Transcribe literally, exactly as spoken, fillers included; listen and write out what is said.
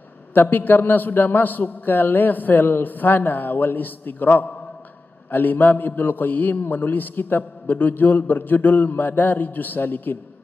Tapi karena sudah masuk ke level fana wal istighraq, Al-Imam Ibnul Qayyim menulis kitab berjudul, berjudul Madarijus Salikin.